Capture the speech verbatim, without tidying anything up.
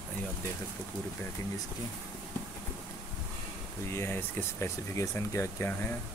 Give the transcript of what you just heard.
ये आप देख सकते हो पूरी पैकिंग इसकी। तो ये है इसके स्पेसिफिकेशन क्या क्या है।